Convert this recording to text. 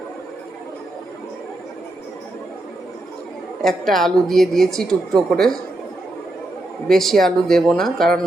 একটা আলু দিয়ে দিয়েছি টুকরো করে, বেশি আলু দেব না, কারণ